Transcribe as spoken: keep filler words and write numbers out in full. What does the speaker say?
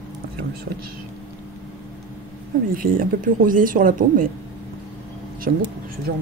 On va faire le swatch. Ah, mais il fait un peu plus rosé sur la peau, mais j'aime beaucoup ce genre.